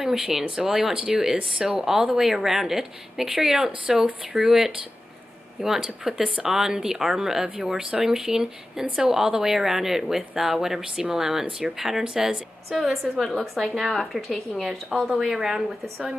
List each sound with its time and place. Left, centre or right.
0.0 s speech: centre
12.6 s speech: centre